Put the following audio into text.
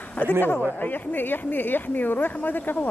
هذاك هو، يحمي روحهم، هذاك هو.